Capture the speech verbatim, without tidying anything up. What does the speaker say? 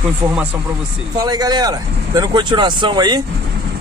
Com informação pra vocês. Fala aí, galera, dando continuação aí.